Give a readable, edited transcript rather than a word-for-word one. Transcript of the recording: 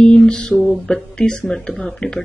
332 मरतबा आपने पढ़ना।